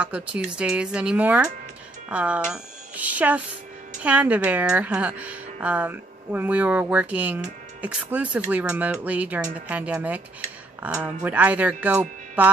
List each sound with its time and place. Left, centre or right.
0.0 s a woman's voice: centre